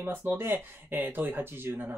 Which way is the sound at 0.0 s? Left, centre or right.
Right.